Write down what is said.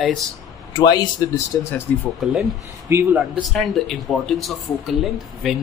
is twice the distance as the focal length. We will understand the importance of focal length when